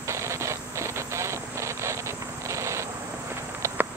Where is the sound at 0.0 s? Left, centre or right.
Right.